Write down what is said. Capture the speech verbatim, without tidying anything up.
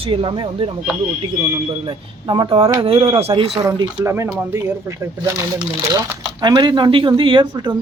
எல்லாமே வந்து நமக்கு வந்து ஒட்டிக்கிறோம் நண்பர்களே. நம்மகிட்ட வர ரெகுலராக சர்வீஸ் வர வண்டி ஃபுல்லாமே நம்ம வந்து ஏர் ஃபில்டர் இப்படி தான் மெயின்டைன் பண்ணுறோம். அதுமாதிரி இந்த வண்டிக்கு வந்து ஏர் ஃபில்டர் வந்து.